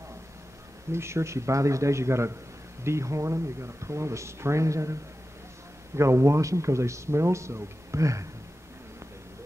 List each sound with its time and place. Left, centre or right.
0.9 s speech: right
5.9 s speech: right